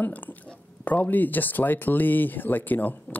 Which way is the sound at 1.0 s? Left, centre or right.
Left.